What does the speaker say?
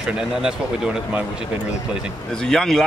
And that's what we're doing at the moment, which has been really pleasing. There's a young